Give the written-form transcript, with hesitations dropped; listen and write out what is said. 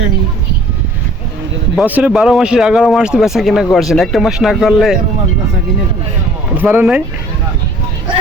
বছরে 12 মাসের 11 মাস তো বেচা কিনা করছেন, একটা মাস না করলে পারে নাই।